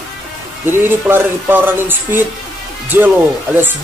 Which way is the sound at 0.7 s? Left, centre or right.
Right.